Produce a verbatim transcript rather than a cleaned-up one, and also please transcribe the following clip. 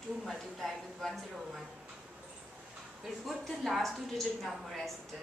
two multiplied with one zero one. We'll put the last two digit number as it is.